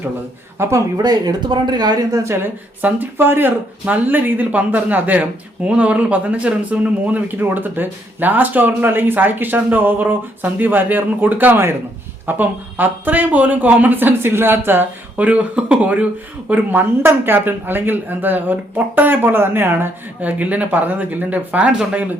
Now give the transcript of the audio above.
ഉള്ളത്. അപ്പം ഇവിടെ എടുത്തു പറയേണ്ട ഒരു കാര്യം എന്താ വെച്ചാൽ, സന്ദീപ് വാര്യർ നല്ല രീതിയിൽ പന്തെറിഞ്ഞ അദ്ദേഹം 3 ഓവറിൽ 15 റൺസിന് 3 വിക്കറ്റ് കൊടുത്തിട്ട് ലാസ്റ്റ് ഓവറിലോ അല്ലെങ്കിൽ സായി കിഷോറിന്റെ ഓവറോ സന്ദീപ് വാര്യറിന് കൊടുക്കാമായിരുന്നു. അപ്പം അത്രയും പോലും കോമൺ സെൻസ് ഇല്ലാത്ത ഒരു ഒരു ഒരു മണ്ടൻ ക്യാപ്റ്റൻ അല്ലെങ്കിൽ എന്താ ഒരു പൊട്ടനെ പോലെ തന്നെയാണ് ഗില്ലിനെ പറഞ്ഞത്. ഗില്ലിന്റെ ഫാൻസ് ഉണ്ടെങ്കിൽ.